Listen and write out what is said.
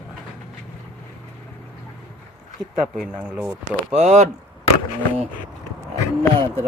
Kita po nang luto pod. Ano.